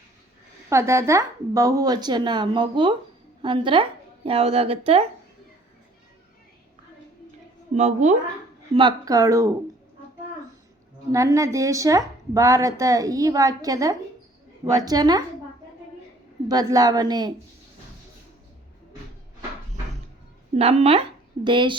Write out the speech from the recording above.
ಪದದ ಬಹುವಚನ. ಮಗು ಅಂದ್ರೆ ಯಾವುದಾಗತ್ತೆ? ಮಗು, ಮಕ್ಕಳು. ನನ್ನ ದೇಶ ಭಾರತ. ಈ ವಾಕ್ಯದ ವಚನ ಬದಲಾವಣೆ. ನಮ್ಮ ದೇಶ.